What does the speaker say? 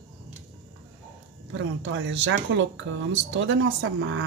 Pronto, olha, já colocamos toda a nossa massa.